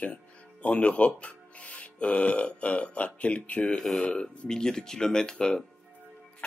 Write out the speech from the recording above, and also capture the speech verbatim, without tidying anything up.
En Europe, euh, à quelques euh, milliers de kilomètres.